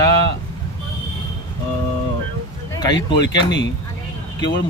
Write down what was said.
काही टोळक्यांनी केवळ.